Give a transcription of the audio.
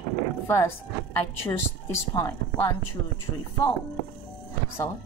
First, I choose this point, 1, 2, 3, 4. So